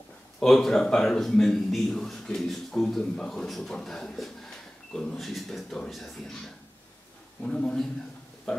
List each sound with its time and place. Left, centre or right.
0.4 s a man's voice: centre
7.4 s speech: centre
8.5 s a sound: centre